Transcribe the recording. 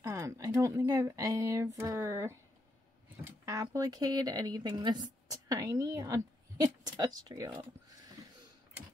I don't think I've ever appliqued anything this tiny on industrial.